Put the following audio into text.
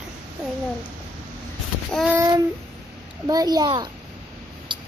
I know. But yeah.